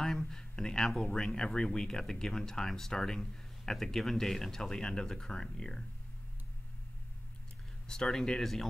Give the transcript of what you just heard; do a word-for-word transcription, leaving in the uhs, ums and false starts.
And the app will ring every week at the given time, starting at the given date until the end of the current year. The starting date is the